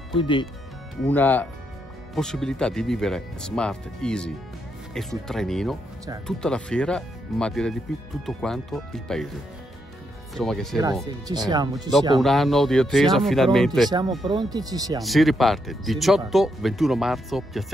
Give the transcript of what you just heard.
Quindi una possibilità di vivere smart, easy e sul trenino, certo, tutta la fiera, ma direi di più tutto quanto il paese. Insomma, che siamo, Grazie, ci siamo, ci siamo. dopo Un anno di attesa, finalmente siamo pronti, ci siamo. Si riparte. 18-21 marzo, Piazzale.